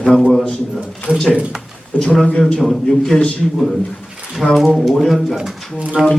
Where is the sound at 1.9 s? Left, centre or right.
Left.